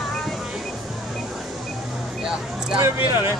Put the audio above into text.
Yeah. 邊啊你？